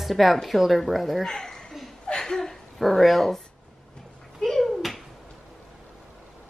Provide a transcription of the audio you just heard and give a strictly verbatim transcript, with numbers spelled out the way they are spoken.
About killed her brother. For reals.